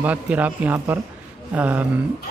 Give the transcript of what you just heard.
बाद फिर आप यहाँ पर।